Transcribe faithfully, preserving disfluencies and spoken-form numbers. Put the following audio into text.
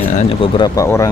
Hanya beberapa orang.